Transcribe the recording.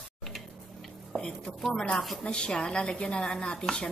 Ito po, malapot na siya. Lalagyan na natin siya.